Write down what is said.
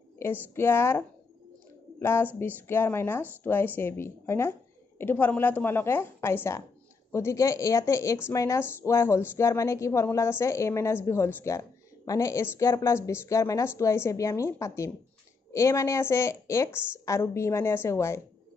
A square plus b square minus twice a b, হয়নে? এইটো formula তোমালোকে পাইছা। গতিকে ইয়াতে x minus y whole square মানে কি ফৰ্মুলাত আছে? A minus b whole square, মানে a square plus b square minus twice a b আমি পাতিম। এ মানে আছে এক্স আৰু বি মানে আছে ৱাই।